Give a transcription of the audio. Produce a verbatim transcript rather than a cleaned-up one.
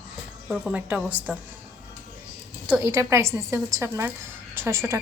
ওরকম একটা অবস্থা। তো এটার প্রাইস নিচ্ছে হচ্ছে আপনার ছয়শো টাকা।